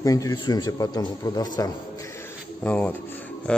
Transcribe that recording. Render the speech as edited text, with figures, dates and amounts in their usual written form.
Поинтересуемся потом у продавца. Вот.